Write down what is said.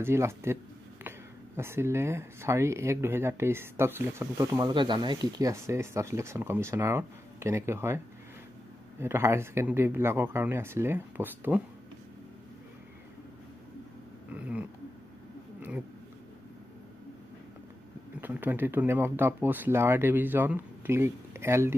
আজি last date আছিলে 4/1/2023। Staff চিলেকশ্যনটো তোমালোকে জানাই কি কি আছে ষ্টাফ চিলেকশ্যন কমিশ্যনাৰত কেনেকৈ হয়। এইটো হায়াৰ ছেকেণ্ডেৰীবিলাকৰ কাৰণে আছিলে পষ্টটো। 22, name of the post, lower division clerk LD।